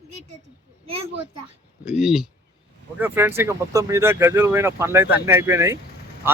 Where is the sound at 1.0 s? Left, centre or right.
Right.